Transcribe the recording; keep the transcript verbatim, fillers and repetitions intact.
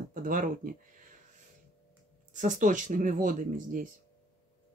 Подворотне. Со сточными водами здесь.